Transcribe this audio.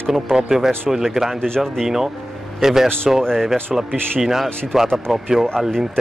Proprio verso il grande giardino e verso la piscina situata proprio all'interno.